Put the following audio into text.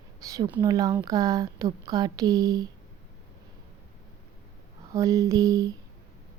শুকনো লঙ্কা, ধূপকাঠি, হলদি।